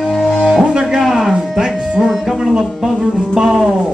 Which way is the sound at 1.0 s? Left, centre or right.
Centre.